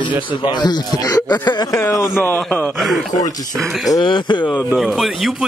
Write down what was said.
Hell no. Record the shit. Hell no. You put.